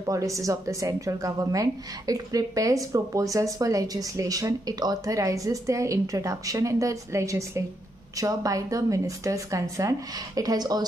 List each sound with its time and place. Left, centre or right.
0.0 s a woman's voice: right